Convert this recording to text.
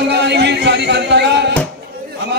आई हुई सारी जनता का।